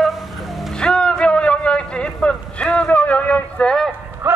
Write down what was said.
10秒441、1分10秒441で。